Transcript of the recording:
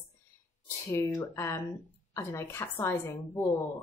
to, I don't know, capsizing, war,